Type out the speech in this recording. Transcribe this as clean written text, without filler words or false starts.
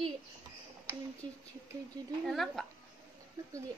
Mencuci keju dulu. Enak, Pak? Enak.